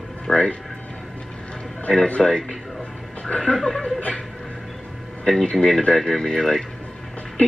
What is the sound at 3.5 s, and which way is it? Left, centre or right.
Speech, centre.